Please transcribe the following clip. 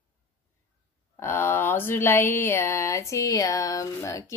हजुरलाई चाहिँ।